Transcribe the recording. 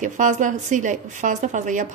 Fazlasıyla fazla fazla.